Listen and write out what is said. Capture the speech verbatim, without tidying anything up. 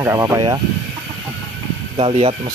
Nggak apa-apa ya. Kita lihat.